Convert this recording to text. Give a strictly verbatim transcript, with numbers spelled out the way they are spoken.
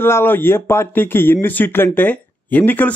జిల్లాలో ఏ పార్టీకి ఎన్ని సీట్లంటే ఎన్నికలు.